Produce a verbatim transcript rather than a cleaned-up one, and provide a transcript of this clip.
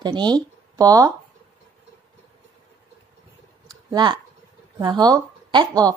等于 pola，然后 f of。